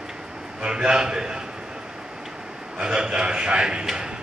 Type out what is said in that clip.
پر ٻيا به ادب جا، شاعري جا.